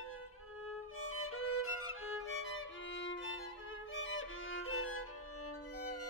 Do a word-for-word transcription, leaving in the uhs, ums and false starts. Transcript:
(no speech)